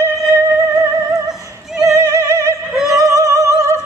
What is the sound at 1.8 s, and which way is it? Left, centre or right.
Opera, right.